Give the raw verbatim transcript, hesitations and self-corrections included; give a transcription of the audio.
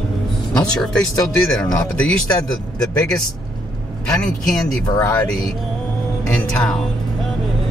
Not sure if they still do that or not, but they used to have the, the biggest penny candy variety in town.